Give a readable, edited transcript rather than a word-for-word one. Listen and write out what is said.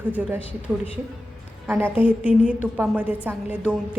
खजूर अशी थोडीशी. आणि आता हे तिन्ही तुपामध्ये चांगले 2 ते